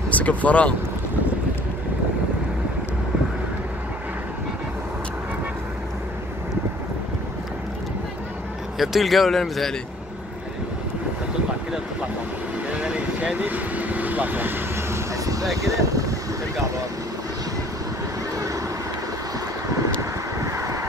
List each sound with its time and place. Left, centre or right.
0.1 s speech: left
8.7 s speech: centre
12.7 s vehicle: right
15.5 s speech: right
20.0 s vehicle: right